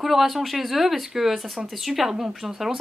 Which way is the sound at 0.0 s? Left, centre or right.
Centre.